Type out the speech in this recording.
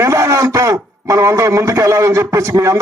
విధానంతో మనం అందరం ముందుకు వెళ్ళాలని చెప్పేసి మీ అందరూ.